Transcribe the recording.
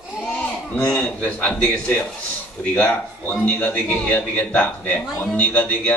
네, 그래서 안 되겠어요. 우리가 언니가 되게 해야 되겠다. 그래, 언니가 되게.